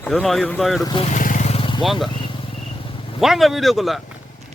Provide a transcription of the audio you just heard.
எதனா இருந்தால் எடுப்போம். வாங்க வாங்க வீடியோக்குள்ள.